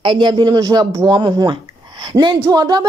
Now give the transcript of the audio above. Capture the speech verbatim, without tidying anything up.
Ɛnyɛ binom nso ɛboa mo ho a na nti ɔdɔ.